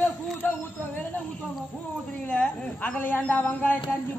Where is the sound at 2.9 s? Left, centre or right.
Left.